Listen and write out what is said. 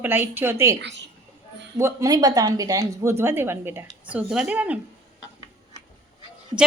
પેલા 78. નહીં બતાવવાનું બેટા, એમ શોધવા દેવાનું બેટા, શોધવા દેવાનું.